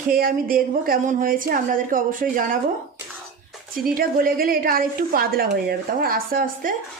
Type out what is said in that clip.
খেয়ে আমি দেখব কেমন হয়েছে, আপনাদেরকে অবশ্যই জানাবো। চিনিটা গলে গেলে এটা আর একটু পাতলা হয়ে যাবে, তখন আস্তে আস্তে।